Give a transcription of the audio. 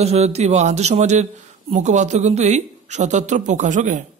সরস্বতী এবং আর্য সমাজের মুখপাত্র কিন্তু এই স্বতন্ত্র প্রকাশ। ওকে।